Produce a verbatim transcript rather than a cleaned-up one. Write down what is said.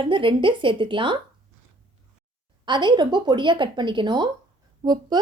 ரெண்டு சேர்த்துக்கலாம். அதை ரொம்ப பொடியாக கட் பண்ணிக்கணும். உப்பு.